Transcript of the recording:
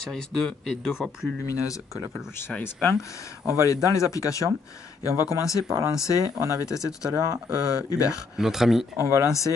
Series 2 est deux fois plus lumineuse que l'Apple Watch Series 1. On va aller dans les applications et on va commencer par lancer, on avait testé tout à l'heure Uber. Notre ami. On va lancer.